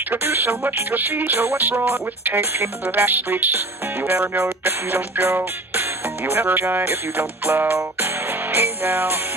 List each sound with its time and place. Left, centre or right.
0.1 s music: right